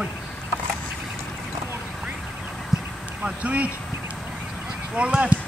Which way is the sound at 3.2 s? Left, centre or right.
Centre.